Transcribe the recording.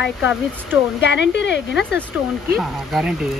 With stone guarantee रहेगी ना sir stone की? हाँ, गारंटी.